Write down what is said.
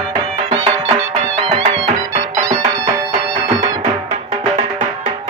(no speech)